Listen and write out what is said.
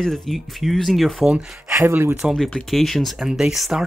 That if you're using your phone heavily with some of the applications and they start